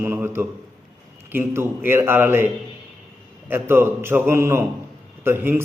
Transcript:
মনে হতো, কিন্তু এর আড়ালে এত জঘন্য, এত হিংস্র।